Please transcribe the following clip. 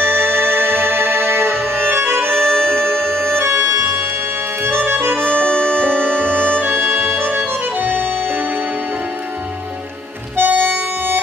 (no speech)